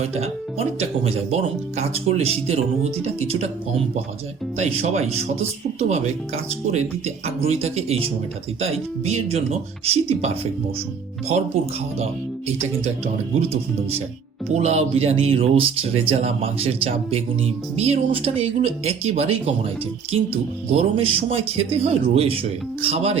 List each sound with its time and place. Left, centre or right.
0.0 s speech: right
9.0 s speech: right
14.5 s speech: right